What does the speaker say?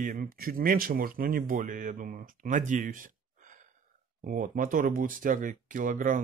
Чуть меньше, может, но не более, я думаю. Надеюсь. Вот, моторы будут с тягой килограмм.